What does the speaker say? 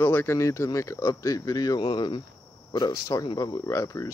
Felt like I need to make an update video on what I was talking about with rappers.